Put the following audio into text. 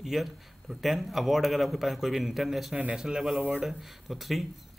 Year तो 10। Award अगर आपके पास कोई भी international national level award है तो 3।